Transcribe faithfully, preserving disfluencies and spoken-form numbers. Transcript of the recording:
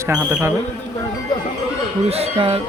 হাতে পাবে পুরস্কার।